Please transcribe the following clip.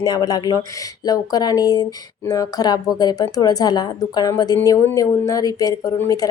न्यावं लागलं लवकर आणि खराब वगैरे पण थोडं झाला. दुकानामध्ये नेऊन नेऊन ना रिपेअर करून मी त्याला.